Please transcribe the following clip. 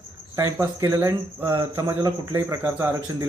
Timepass केलेला आहे आणि समाजाला कुठल्याही प्रकारचं आरक्षण दिलं.